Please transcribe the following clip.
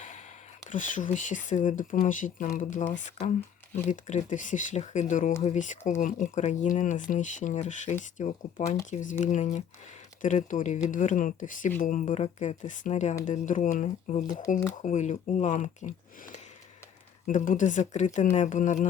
Прошу вищі сили, допоможіть нам, будь ласка, відкрити всі шляхи дороги військовим України на знищення рашистів, окупантів, звільнення територій, відвернути всі бомби, ракети, снаряди, дрони, вибухову хвилю, уламки, де буде закрите небо над